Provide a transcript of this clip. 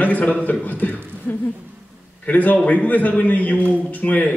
살아도 될 것 같아요. 그래서 외국에 살고 있는 이유 중에.